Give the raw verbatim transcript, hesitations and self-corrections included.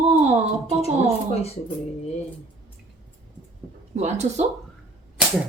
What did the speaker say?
아, 아빠가. 저럴 수가 있어 그래. 뭐 안 쳤어?